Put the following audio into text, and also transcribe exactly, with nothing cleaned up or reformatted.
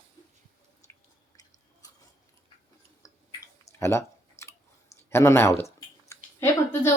ह्याला ह्यांना नाही आवडत. हे फक्त.